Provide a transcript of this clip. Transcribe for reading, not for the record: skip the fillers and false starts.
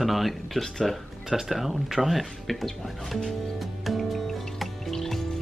Tonight, just to test it out and try it, because why not?